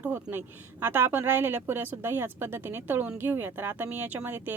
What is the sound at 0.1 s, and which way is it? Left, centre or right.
Speech, right.